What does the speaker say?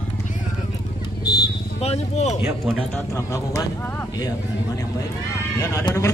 Ya, Puadata telah melakukan. Iya, penerimaan yang baik. Dan ada nomor.